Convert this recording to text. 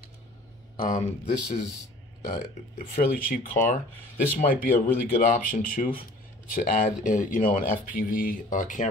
This is a fairly cheap car. This might be a really good option too, to add, you know, an FPV camera.